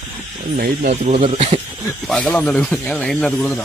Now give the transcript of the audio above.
Night நேரத்துக்கு கூட தான், பகலாக வந்து எடுக்கணும். ஏன்னா நைட் நேரத்துக்கு கூட தான்.